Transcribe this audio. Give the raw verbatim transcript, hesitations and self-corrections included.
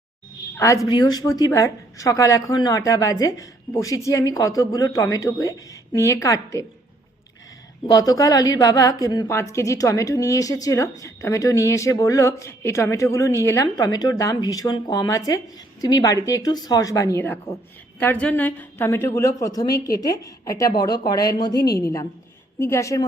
আজ বৃহস্পতিবার, সকাল এখন নটা বাজে। বসেছি আমি কতকগুলো টমেটোকে নিয়ে কাটতে। গতকাল অলির বাবা পাঁচ কেজি টমেটো নিয়ে এসেছিলো। টমেটো নিয়ে এসে বলল, এই টমেটোগুলো নিয়ে এলাম, টমেটোর দাম ভীষণ কম আছে, তুমি বাড়িতে একটু সস বানিয়ে রাখো। তার জন্য টমেটোগুলো প্রথমেই কেটে একটা বড় কড়াইয়ের মধ্যে নিয়ে নিলাম। গ্যাসের।